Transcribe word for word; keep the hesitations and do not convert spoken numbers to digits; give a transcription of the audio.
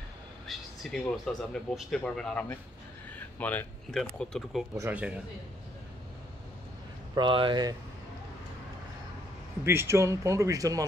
Sitting ব্যবস্থা আছে, আপনি বসতে পারবেন আরামে। মানে দেখেন কতটুকু বসার জায়গা, প্রায় বিশ জন, পনেরো বিশ জন মানুষ।